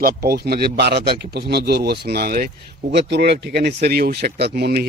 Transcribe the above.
पाऊस म्हणजे 12 तारखेपासून जोर बसणार आहे. उगा तुरळक ठिकाणी सरी येऊ शकतात म्हणून.